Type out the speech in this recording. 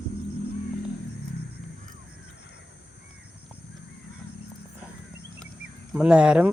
നമ്മൾ നേരം.